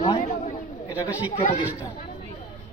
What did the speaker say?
নয়, এটা একটা শিক্ষা প্রতিষ্ঠান।